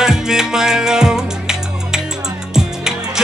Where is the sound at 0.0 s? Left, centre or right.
Centre.